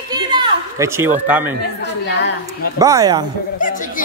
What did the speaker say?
Qué chivo está, men. Vaya.